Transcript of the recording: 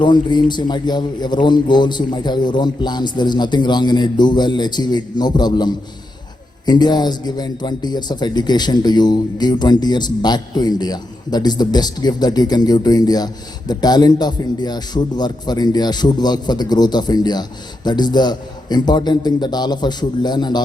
Own dreams, you might have your own goals, you might have your own plans. There is nothing wrong in it. Do well, achieve it, no problem. India has given 20 years of education to you. Give 20 years back to India. That is the best gift that you can give to India. The talent of India should work for India, should work for the growth of India. That is the important thing that all of us should learn and all.